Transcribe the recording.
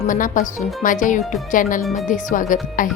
मनापासून माझ्या यूट्यूब चॅनलमध्ये स्वागत आहे.